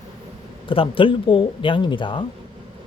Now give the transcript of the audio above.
그 다음 들보량입니다.